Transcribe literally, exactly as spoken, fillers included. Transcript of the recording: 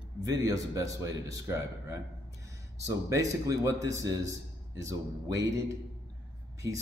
Video is the best way to describe it, right? So basically what this is, is a weighted piece.